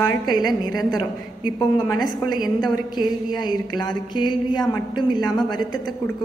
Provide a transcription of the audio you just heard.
வாழ்க்கையில் நிரந்தரம். இப்போ உங்கள் மனசுக்குள்ளே எந்த ஒரு கேள்வியாக இருக்கலாம், அது கேள்வியாக மட்டும் இல்லாமல் வருத்தத்தை கொடுக்க.